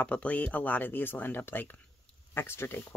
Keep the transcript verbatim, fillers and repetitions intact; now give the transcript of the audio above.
Probably a lot of these will end up like extra decor.